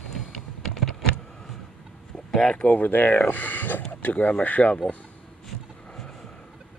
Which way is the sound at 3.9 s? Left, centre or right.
Left.